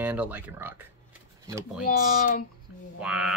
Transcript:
And a Lycanroc. No points. Womp. Wow.